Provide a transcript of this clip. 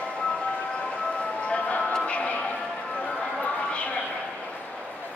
The local train will arrive shortly.